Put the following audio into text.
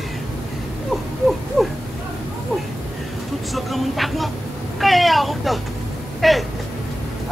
Tout zo granmoun pa pran. Merde! Eh!